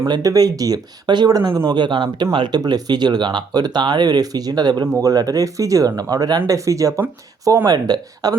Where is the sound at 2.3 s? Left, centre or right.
Right.